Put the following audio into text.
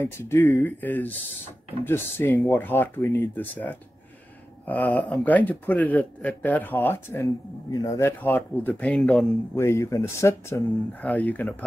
To do is, I'm just seeing what height we need this at. I'm going to put it at that height, and you know that height will depend on where you're going to sit and how you're going to